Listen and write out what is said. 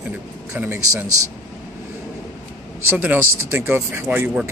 And it kind of makes sense. Something else to think of while you work.